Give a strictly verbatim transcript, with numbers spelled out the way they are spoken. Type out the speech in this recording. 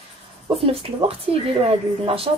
وفي نفس الوقت يديروا هذا النشاط.